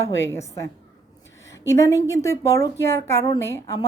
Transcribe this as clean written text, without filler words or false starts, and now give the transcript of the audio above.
হয়ে গেছে। ইদানিং কিন্তু এই পরকীয়ার কারণে।